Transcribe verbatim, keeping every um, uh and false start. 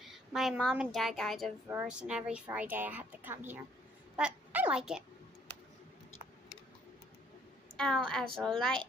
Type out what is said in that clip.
My mom and dad got a divorce, and every Friday I have to come here. But I like it. Now, as a light.